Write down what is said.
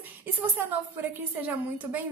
E se você é novo por aqui, seja muito bem-vindo.